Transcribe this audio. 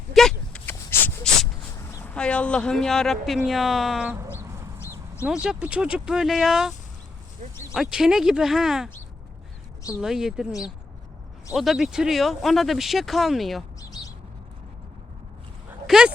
Gel. Şşt, şşt. Hay Allah'ım ya Rabbim ya. Ne olacak bu çocuk böyle ya? Ay kene gibi ha. Vallahi yedirmiyor. O da bitiriyor. Ona da bir şey kalmıyor. Kız.